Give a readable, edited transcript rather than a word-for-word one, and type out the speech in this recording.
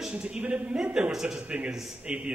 To even admit there was such a thing as atheism.